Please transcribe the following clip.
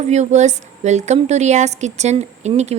Viewers, welcome to Riya's kitchen. இன்றைக்கி